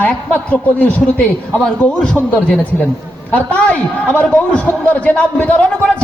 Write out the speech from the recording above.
একমাত্র কলির শুরুতে আমার গৌর সুন্দর জেনেছিলেন। আর তাই আমার গৌর সুন্দর যে নাম বিতরণ করেছে।